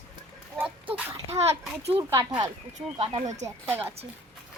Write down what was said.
কত কাঁঠাল, প্রচুর কাঁঠাল, প্রচুর কাঁঠাল হচ্ছে একটা গাছে।